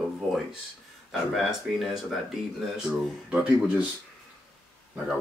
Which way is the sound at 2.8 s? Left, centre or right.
Centre.